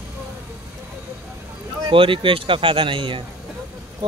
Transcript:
कोई रिक्वेस्ट का फ़ायदा नहीं है।